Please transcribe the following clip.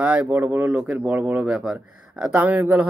ভাই, বড় বড় লোকের বড় বড় ব্যাপার। তামিম ইকবাল।